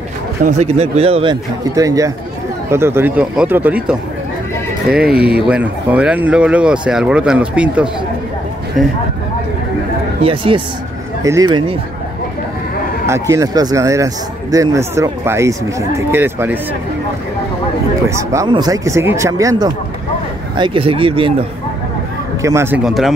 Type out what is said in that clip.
Nada más hay que tener cuidado, vean, aquí traen ya otro torito, otro torito. Y bueno, como verán, luego, luego se alborotan los pintos. Y así es el ir y venir aquí en las plazas ganaderas de nuestro país, mi gente. ¿Qué les parece? Pues vámonos, hay que seguir chambeando, hay que seguir viendo qué más encontramos.